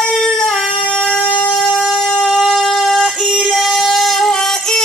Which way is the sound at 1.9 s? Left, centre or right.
Centre.